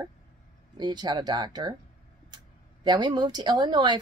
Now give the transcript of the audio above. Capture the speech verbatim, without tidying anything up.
We each had a doctor. Then we moved to Illinois.